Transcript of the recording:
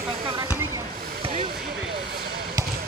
कल का ब्रश नहीं किया।